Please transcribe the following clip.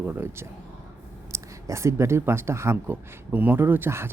রয়েছে। Acid battery 5টা হামকো এবং মোটর রয়েছে।